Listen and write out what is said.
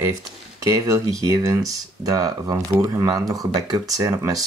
Hij heeft veel gegevens dat van vorige maand nog gebackupt zijn op mijn.